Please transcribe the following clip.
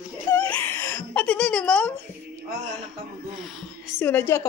Ati nini mama? Si unajua.